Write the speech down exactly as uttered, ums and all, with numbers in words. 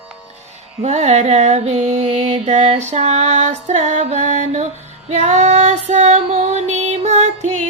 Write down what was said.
ವರವೇದ ಶಾಸ್ತ್ರವನು ವ್ಯಾಸ ಮುನಿ ಮಥಿ.